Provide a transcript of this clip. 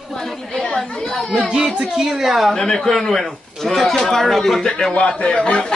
Me give to Kelia. Let me come know. She take you up already. Protect them water.